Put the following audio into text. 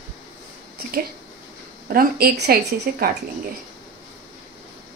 ठीक है, और हम एक साइड से इसे काट लेंगे।